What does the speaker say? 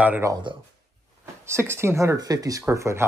It all though. 1,650 square foot house.